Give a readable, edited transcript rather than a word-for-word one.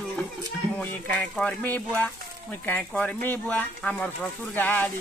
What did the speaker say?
ମୁଇଁ କାଏଁ କର୍ମି ବୁଆ, ମୁଇଁ କାଏଁ କର୍ମି ବୁଆ, ଆମର୍ ଶଶୁର ଗାଡ଼ି।